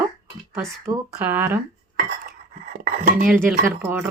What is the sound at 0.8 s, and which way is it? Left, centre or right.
Speech, centre.